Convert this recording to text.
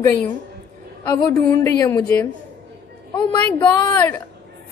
गई हूँ, अब वो ढूंढ रही है मुझे। Oh my God.